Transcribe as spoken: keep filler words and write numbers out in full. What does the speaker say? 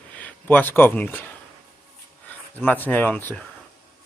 Płaskownik wzmacniający.